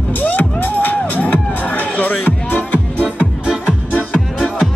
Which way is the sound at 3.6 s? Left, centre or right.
Left.